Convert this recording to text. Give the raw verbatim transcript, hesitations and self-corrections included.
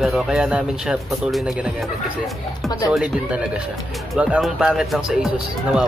Pero kaya namin siya patuloy na ginagamit kasi Madali. Solid din talaga siya. Wag, ang pangit lang sa ASUS, nawawa.